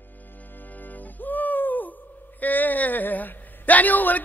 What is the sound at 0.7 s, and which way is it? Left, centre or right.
Music, left.